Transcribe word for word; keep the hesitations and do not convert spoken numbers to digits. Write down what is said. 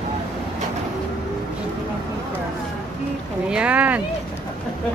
Ayan.